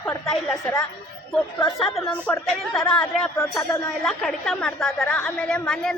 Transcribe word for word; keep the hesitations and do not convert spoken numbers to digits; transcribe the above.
ಕೊಡ್ತಾ ಇಲ್ಲ ಸರ. ಪ್ರೋತ್ಸಾಹಧನ ಕೊಡ್ತೇವೆ ಅಂತಾರ, ಆದರೆ ಆ ಪ್ರೋತ್ಸಾಹಧನ ಎಲ್ಲ ಕಡಿತ ಮಾಡ್ತಾ ಇದಾರೆ. ಆಮೇಲೆ ಮೊನ್ನೆ.